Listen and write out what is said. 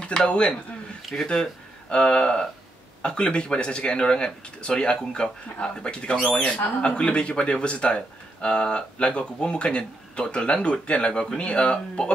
Kita tahu kan. Dia kata aku lebih kepada, saya cakap dengan orang kan, kita, sorry aku engkau, sebab kita kawan-kawan kan. Aku lebih kepada versatile. Lagu aku pun bukannya total dangdut kan. Lagu aku ni pop.